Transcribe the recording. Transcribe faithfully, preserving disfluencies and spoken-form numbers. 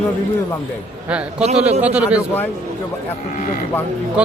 বিভিন্ন দাম দেয়। হ্যাঁ, কত হলে কত হলে বেচবেন? একশো ঠিক আছে, বাষট্টি।